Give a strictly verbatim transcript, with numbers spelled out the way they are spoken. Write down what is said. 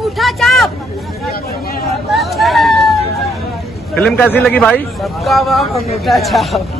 अंगूठा छाप। फिल्म कैसी लगी भाई? सबका बाप अंगूठा छाप।